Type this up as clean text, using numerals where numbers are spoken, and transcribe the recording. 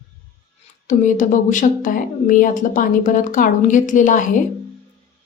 तुम्ही इथं बघू शकताय, मी यातलं पाणी परत काढून घेतलेलं आहे.